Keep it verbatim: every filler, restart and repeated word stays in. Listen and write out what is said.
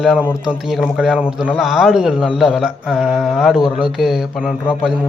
கல்யாண முகூர்த்தம், திங்கக்கிழமை கல்யாண முகூர்த்தம்னால ஆடுகள் நல்ல விலை. ஆடு ஓரளவுக்கு பன்னெண்டு ரூபா, பதிமூணு.